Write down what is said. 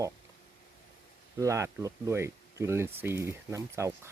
อก ราดรดด้วยจุลินทรีย์น้ำซาว